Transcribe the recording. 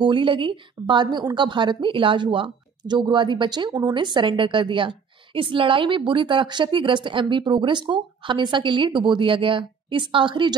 गोली लगी। बाद में उनका भारत में इलाज हुआ। जो उग्रवादी बचे उन्होंने सरेंडर कर दिया। इस लड़ाई में बुरी तरह क्षतिग्रस्त एमवी प्रोग्रेस को हमेशा के लिए डुबो दिया गया। इस आखिरी।